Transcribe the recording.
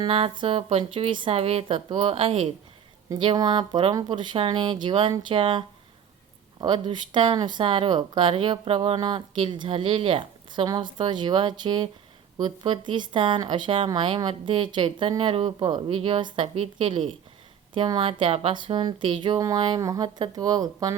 25वे तत्त्व आहेत. जेव्हा परमपुरुषाने जीवांच्या अदृष्टानुसार कार्यप्रवण झालेल्या समस्त जीवांचे उत्पत्तिस्थान अशा मायेमध्ये चैतन्यरूप वीर्य स्थापित केले, तेव्हा त्यापासून तेजोमय महत्तत्त्व उत्पन्न.